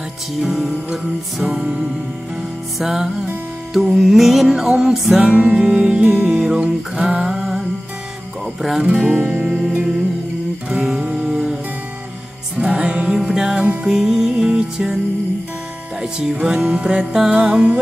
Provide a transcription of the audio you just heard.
ជីវិតសង្សារទូមានអ៊ំសੰយីរំខានក៏ប្រានពុងពៀស្នេហ៍យើងផ្ដើមពីចិនតែជីវិតប្រែតាម។